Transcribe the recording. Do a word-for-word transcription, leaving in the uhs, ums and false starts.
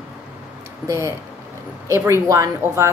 The every one of us.